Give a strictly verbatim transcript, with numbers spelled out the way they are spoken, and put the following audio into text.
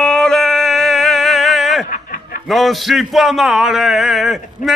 Non si può amare.